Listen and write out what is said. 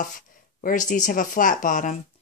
whereas these have a flat bottom.